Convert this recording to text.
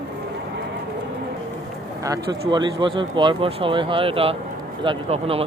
144 বছর পর পর সবাই হয় এটা। এটাকে কখনো আমাদের।